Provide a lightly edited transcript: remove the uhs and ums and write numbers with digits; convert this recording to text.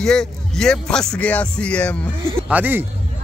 ये फंस गया सीएम। आदि।